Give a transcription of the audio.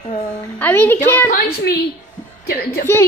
I mean, you can't punch me.